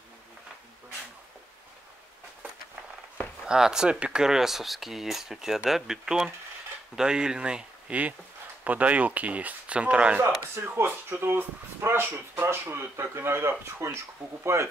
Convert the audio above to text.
А, цепи КРСовские есть у тебя, да? Бетон доильный и подоилки есть центральные. Ну, да, сельхоз что-то спрашивают, так иногда потихонечку покупают.